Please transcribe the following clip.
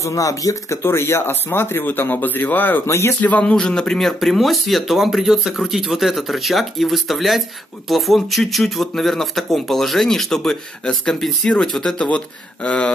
На объект, который я осматриваю, там, обозреваю. Но если вам нужен, например, прямой свет, то вам придется крутить вот этот рычаг и выставлять плафон чуть-чуть вот, наверное, в таком положении, чтобы скомпенсировать вот это вот.